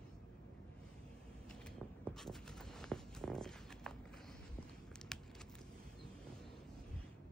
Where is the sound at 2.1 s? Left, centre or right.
Centre.